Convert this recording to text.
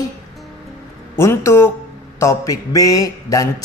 Untuk topik B dan C.